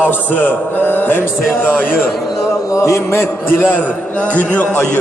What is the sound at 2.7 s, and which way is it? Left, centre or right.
Speech, left.